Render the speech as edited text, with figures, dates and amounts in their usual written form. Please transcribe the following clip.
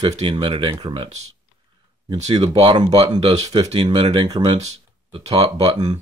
15-minute increments. You can see the bottom button does 15-minute increments. The top button